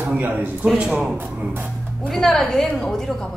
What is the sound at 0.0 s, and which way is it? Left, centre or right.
Speech, right.